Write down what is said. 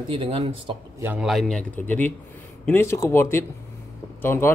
Dengan stok yang lainnya gitu. Jadi ini cukup worth it kawan-kawan.